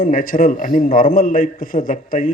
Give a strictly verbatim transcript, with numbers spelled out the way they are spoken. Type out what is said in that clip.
Natural आणि normal life कसं जगता येईल.